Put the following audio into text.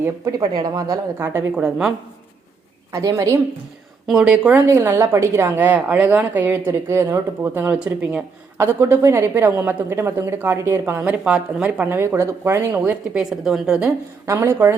எப்படிப்பட்ட இடமா இருந்தாலும் அதை காட்டவே கூடாதுமா. அதே மாதிரி உங்களுடைய குழந்தைகள் நல்லா படிக்கிறாங்க, அழகான கையெழுத்து இருக்குது, அந்த நோட்டு புத்தகங்கள் வச்சுருப்பீங்க, அதை கொண்டு போய் நிறைய பேர் அவங்க மற்றவங்ககிட்ட காட்டிகிட்டே இருப்பாங்க. அந்த மாதிரி பண்ணவே கூடாது. குழந்தைங்களை உயர்த்தி பேசுறதுன்றது நம்மளே.